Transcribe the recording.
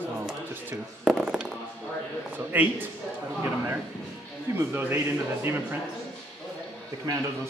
So just 2. So 8, that'll get them there. You move those 8 into the Demon Prince. The Commandos will